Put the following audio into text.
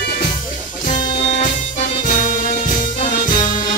(no speech)